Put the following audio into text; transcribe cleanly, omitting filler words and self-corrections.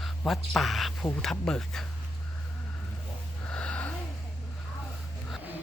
วัดป่าภูทับเบิก